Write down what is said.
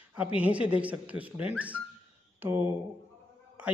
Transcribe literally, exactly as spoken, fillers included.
आप यहीं से देख सकते हो स्टूडेंट्स। तो।